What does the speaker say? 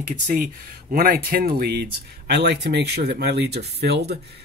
You can see when I tin the leads, I like to make sure that my leads are filled.